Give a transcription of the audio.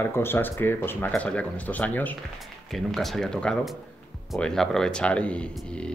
Cosas que, pues una casa ya con estos años, que nunca se había tocado, pues ya aprovechar y